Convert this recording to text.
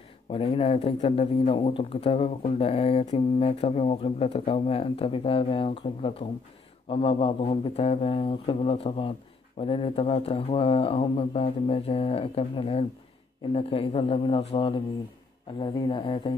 ولئن آتيت الذين أوتوا الكتاب بكل آية ما تبعوا قبلتك وما أنت بتابع قبلتهم وما بعضهم بتابع قبلة بعض ولئن اتبعت أهواءهم من بعد ما جاءك من العلم إنك إذا لمن الظالمين. الذين آتيناهم.